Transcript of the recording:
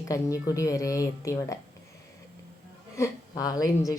കഞ്ഞിക്കുടി വരെ എത്തി ഇവിടെ. ആള് ഇഞ്ചക്ഷൻ.